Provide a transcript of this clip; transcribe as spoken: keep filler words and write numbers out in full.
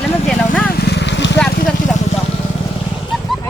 गेलो ना, आरती सारखी दाखवतो.